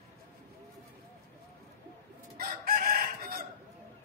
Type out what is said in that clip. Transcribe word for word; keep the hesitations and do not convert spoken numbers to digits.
(no speech)